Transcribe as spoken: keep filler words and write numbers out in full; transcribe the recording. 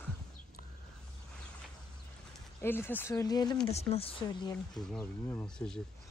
Elif'e söyleyelim de nasıl söyleyelim? Dur abi, bilmiyorum nasıl söyleyecek.